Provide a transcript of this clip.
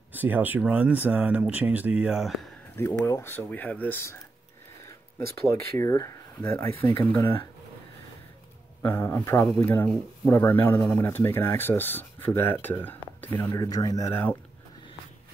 See how she runs, and then we'll change the oil. So we have this plug here that I think I'm probably gonna, whatever I mount it on, I'm gonna have to make an access for that to get under to drain that out.